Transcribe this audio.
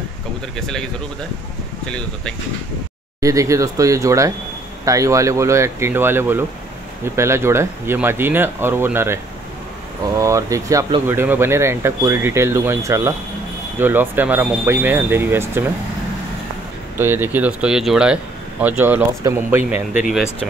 कबूतर कैसे लगे ज़रूर बताएं। चलिए दोस्तों, thank you. ये देखिए दोस्तों, ये जोड़ा है, टाई वाले बोलो या टिंड वाले बोलो, ये पहला जोड़ा है। ये मादीन है और वो नर है। और देखिए आप लोग वीडियो में बने रहे एंड तक, पूरी डिटेल दूंगा इंशाल्लाह। जो लॉफ्ट है हमारा मुंबई में है, अंधेरी वेस्ट में। तो ये देखिए दोस्तों, ये जोड़ा है और जो लॉफ्ट है मुंबई में, अंधेरी वेस्ट में।